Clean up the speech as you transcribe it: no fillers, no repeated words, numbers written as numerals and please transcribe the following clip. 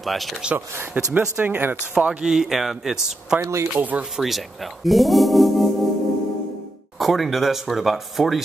Last year. So it's misting and it's foggy and it's finally over freezing now. According to this, we're at about 40